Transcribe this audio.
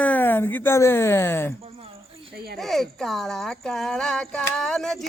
ગીતાબેન. એ કાળા કાળા કાનજી.